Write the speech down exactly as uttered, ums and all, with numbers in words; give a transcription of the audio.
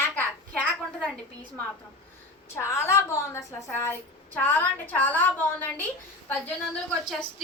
కేక కేక ఉంటుందండి పీస్ మాత్రం. చాలా బాగుంది అసలు శారీ, చాలా అంటే చాలా బాగుందండి. పద్దెనిమిది వందలకు వచ్చేస్తుంది.